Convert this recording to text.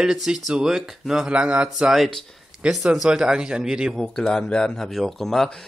Meldet sich zurück nach langer Zeit. Gestern sollte eigentlich ein Video hochgeladen werden, habe ich auch gemacht.